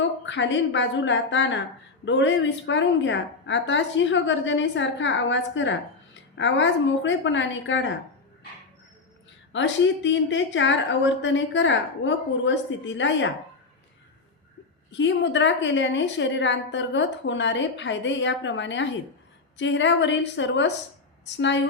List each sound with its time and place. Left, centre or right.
0.3 s a woman's voice: left
9.5 s a woman's voice: left
14.9 s a woman's voice: left